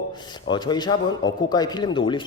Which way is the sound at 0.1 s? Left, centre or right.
Centre.